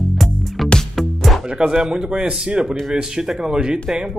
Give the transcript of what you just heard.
Hoje a Kazeya é muito conhecida por investir tecnologia e tempo.